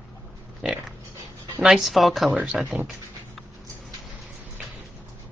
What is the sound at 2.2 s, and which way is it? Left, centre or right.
Speech, right.